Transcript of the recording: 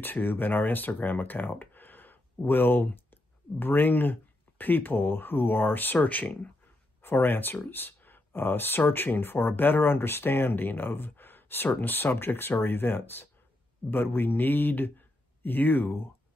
YouTube and our Instagram account will bring people who are searching for answers, searching for a better understanding of certain subjects or events. But we need you.